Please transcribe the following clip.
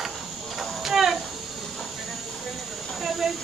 Hey.